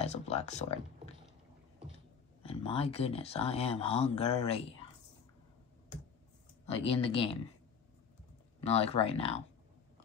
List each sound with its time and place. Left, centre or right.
0.0 s speech: centre
2.4 s speech: centre
6.6 s speech: centre
8.6 s speech: centre